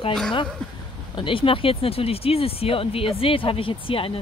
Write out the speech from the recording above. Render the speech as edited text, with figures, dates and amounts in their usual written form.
Gemacht. Und ich mache jetzt natürlich dieses hier. Und wie ihr seht, habe ich jetzt hier eine